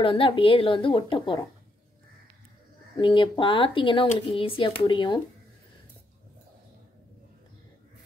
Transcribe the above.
வந்து அப்படியே இதில் வந்து ஒட்ட போகிறோம். நீங்கள் பார்த்தீங்கன்னா உங்களுக்கு ஈஸியாக புரியும்.